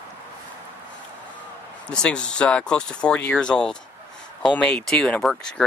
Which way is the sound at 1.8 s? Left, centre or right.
Centre.